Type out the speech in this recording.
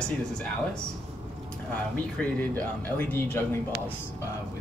This is Alice. We created LED juggling balls with